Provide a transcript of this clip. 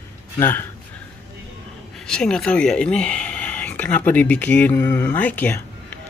Nah, saya nggak tahu ya ini kenapa dibikin naik ya.